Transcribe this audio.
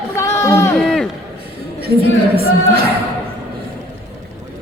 인사드리겠습니다.